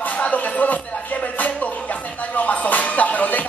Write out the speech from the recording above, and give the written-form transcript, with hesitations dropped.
Pasado que solo se la lleva el viento y hacer daño a masoquista, pero deja.